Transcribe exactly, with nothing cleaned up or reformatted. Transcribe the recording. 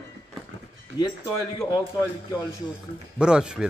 Yetti oyligi olti oylikka olishaversin. Bir ochib.